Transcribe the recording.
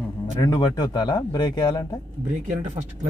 రెండు బట్టి వత్తాలా బ్రేక్ వేయాలంటే? బ్రేక్ వేయాలంటే ఫస్ట్.